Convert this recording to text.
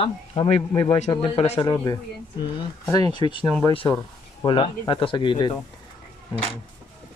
Ah, may visor din pala sa loob eh. Asan yung switch ng visor? Wala. Ato sa gilid. Ito.